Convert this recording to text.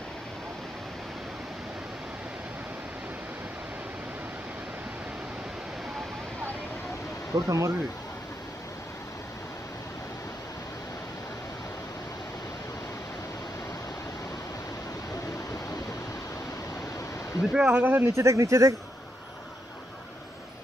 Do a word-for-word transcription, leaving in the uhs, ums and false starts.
थोड़ा समोर भी। दीपिका हल्का सा नीचे देख, नीचे देख।